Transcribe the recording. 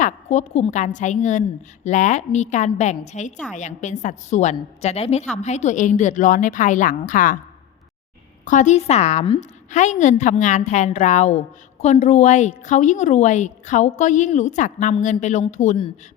จักควบคุมการใช้เงิน และมีการแบ่งใช้จ่ายอย่างเป็นสัดส่วน จะได้ไม่ทำให้ตัวเองเดือดร้อนในภายหลังค่ะ ข้อที่ 3 ให้เงินทำงานแทนเรา คนรวยเขายิ่งรวย เขาก็ยิ่งรู้จักนำเงินไปลงทุน